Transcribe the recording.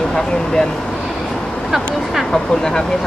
ครับเงินเดือน ขอบคุณค่ะ ขอบคุณนะครับที่